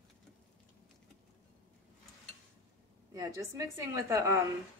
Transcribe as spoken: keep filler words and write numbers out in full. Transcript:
Yeah, just mixing with a um,